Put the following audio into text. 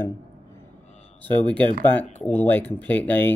So we go back all the way completely.